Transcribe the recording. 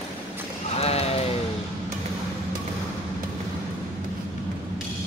はい。